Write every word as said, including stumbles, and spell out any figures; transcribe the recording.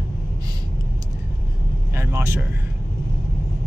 Yan mga sir.